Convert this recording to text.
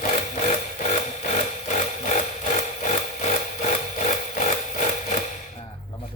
เรามา